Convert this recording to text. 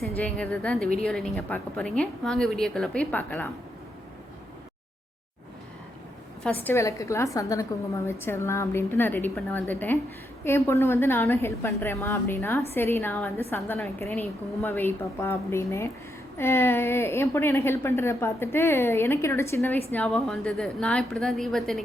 செஞ்சேங்கிறது தான் இந்த வீடியோவில் நீங்கள் பார்க்க போகிறீங்க. வாங்க வீடியோக்குள்ளே போய் பார்க்கலாம். ஃபஸ்ட்டு விளக்குக்கெலாம் சந்தன குங்குமம் வச்சிடலாம் அப்படின்ட்டு நான் ரெடி பண்ண வந்துட்டேன். என் பொண்ணு வந்து நானும் ஹெல்ப் பண்ணுறேம்மா அப்படின்னா, சரி நான் வந்து சந்தனம் வைக்கிறேன், நீ குங்குமம் வை பாப்பா அப்படின்னு. என் பொண்ணு எனக்கு ஹெல்ப் பண்ணுறதை பார்த்துட்டு எனக்கு என்னோடய சின்ன வயசு ஞாபகம் வந்தது. நான் இப்படி தான் தீபத்தை.